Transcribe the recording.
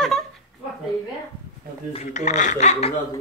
Wat even. Dat is het toch.